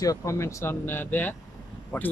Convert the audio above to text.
Your comments on that?